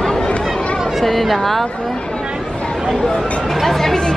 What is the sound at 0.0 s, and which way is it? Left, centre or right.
Chatter, left.